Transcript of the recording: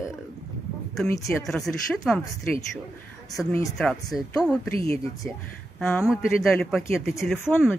Комитет разрешит вам встречу с администрацией, то вы приедете. Мы передали пакет и телефон, но